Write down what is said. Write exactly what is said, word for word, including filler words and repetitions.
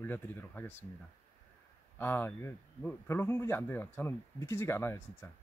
올려드리도록 하겠습니다. 아, 이거 뭐 별로 흥분이 안 돼요. 저는 믿기지가 않아요, 진짜.